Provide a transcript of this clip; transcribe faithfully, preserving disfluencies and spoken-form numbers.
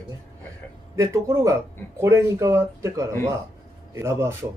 ね。はいはい。で、ところが、これに変わってからは、ラバーソウル。